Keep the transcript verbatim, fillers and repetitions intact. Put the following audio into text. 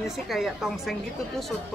Ini sih kayak tongseng gitu tuh, soto.